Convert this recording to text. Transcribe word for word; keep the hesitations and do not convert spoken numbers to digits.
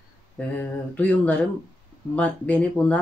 E, duyumlarım beni bundan